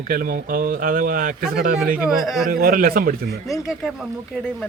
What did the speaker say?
അത് ആക്ടേഴ്സിനോട് അഭിനയിക്കുമ്പോൾ ഓരോ ലെസൺ പഠിച്ചത്. നിങ്ങൾക്കൊക്കെ മമ്മൂക്കയുടെയും.